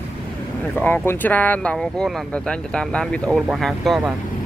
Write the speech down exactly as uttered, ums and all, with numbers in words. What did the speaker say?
ក៏អរគុណច្រើនបាទបងប្អូនដែលតែងតែតាមដានវីដេអូរបស់ហាងផ្ទាល់បាទ។